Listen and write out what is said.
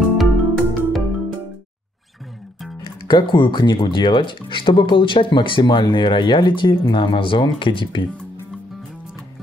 Какую книгу делать, чтобы получать максимальные роялти на Amazon KDP?